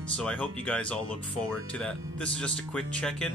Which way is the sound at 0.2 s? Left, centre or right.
Centre.